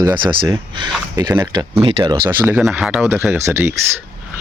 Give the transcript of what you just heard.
গাছ আছে, এখানে একটা মিটার আছে। আসলে এখানে হাঁটাও দেখা গেছে রিক্স।